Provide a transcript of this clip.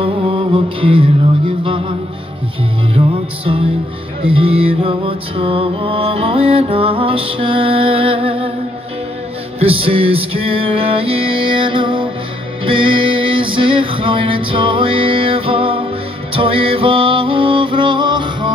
ותזכרנו בזכרון טובה, טובה וברכה.